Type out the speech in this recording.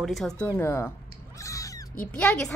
우리 젖소는. 이 삐약이.